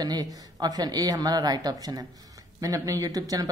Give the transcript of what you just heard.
Option A हमारा right option है। मैंने अपने यूट्यूब चैनल पर।